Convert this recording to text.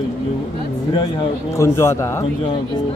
드라이하고 건조하다. 건조하고.